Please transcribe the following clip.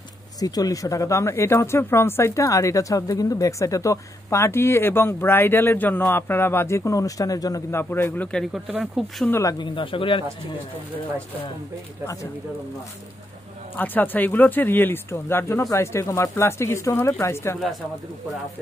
4600 টাকা। তো আমরা এটা হচ্ছে ফ্রন্ট সাইডটা, আর এটা ছাড়তে কিন্তু ব্যাক সাইডটা। তো পার্টি এবং ব্রাইডালের জন্য আপনারা বা যে কোনো অনুষ্ঠানের জন্য কিন্তু আপনারা এগুলো ক্যারি করতে পারেন, খুব সুন্দর লাগবে কিন্তু আশা করি। আর আচ্ছা আচ্ছা, এগুলো হচ্ছে রিয়েল স্টোন, যার জন্য প্রাইসটা এরকম। আর প্লাস্টিক স্টোন হলে প্রাইসটা।